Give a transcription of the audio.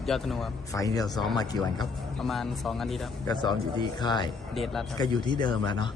ยอดธนูครับ ไฟต์นี้เราซ้อมมากี่วันครับ ประมาณ2 อาทิตย์ครับ ก็ซ้อมอยู่ที่ค่าย เดชรัตน์ครับ ก็อยู่ที่เดิมแล้วเนาะ